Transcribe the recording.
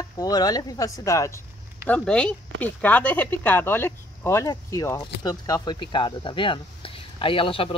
Cor, olha a vivacidade. Também picada e repicada. Olha aqui, ó, o tanto que ela foi picada, tá vendo? Aí ela já brotou.